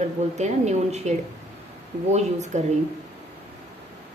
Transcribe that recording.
बोलते हैं ना, नियॉन शेड, वो यूज़ कर रही हूँ।